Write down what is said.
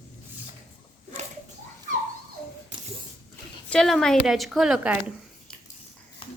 ચલો માહિરાજ, ખોલો કાર્ડ.